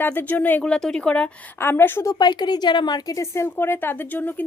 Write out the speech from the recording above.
তাদের জন্য এগুলা তৈরি করা। আমরা শুধু পাইকারি, যারা মার্কেটে সেল করে তাদের জন্য কিন্তু।